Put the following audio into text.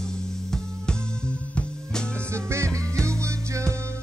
I said, baby, you were just.